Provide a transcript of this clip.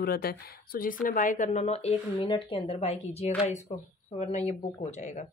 है। सो जिसने बाय करना ना 1 मिनट के अंदर बाय कीजिएगा इसको, वरना ये बुक हो जाएगा।